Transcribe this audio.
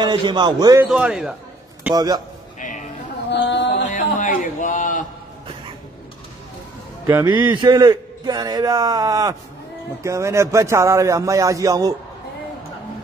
တဲ့အချိန်မှာဝေးသွားတယ်ဗျ။ပါဗျ အဲရမိုက်တယ်ကွာ ကံပြီးရှိတ်လိုက်ကန်တယ်ဗျာ။မကန်မဲနဲ့ဘက်ချထားတယ်ဗျအမှတ်ရရှိအောင်မို့။